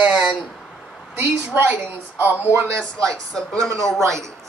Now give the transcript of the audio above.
And these writings are more or less like subliminal writings.